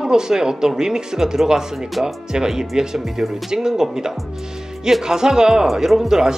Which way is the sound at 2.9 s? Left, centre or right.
Centre.